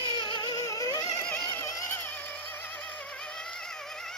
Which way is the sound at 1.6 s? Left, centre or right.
Left.